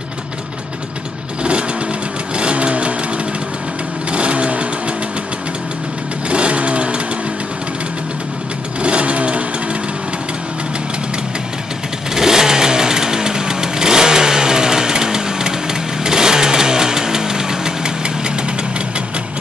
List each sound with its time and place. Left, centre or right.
2.3 s sewing machine: right
4.1 s vehicle: right
6.3 s vehicle: right
8.8 s vehicle: right
12.2 s vehicle: centre